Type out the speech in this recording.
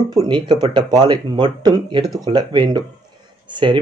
கொழுப்பு நீக்கப்பட்ட பாலை மட்டும் எடுத்துக்கொள்ள வேண்டும். சரி.